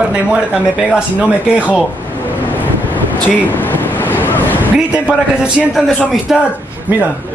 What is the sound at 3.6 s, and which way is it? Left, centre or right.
Waves, left.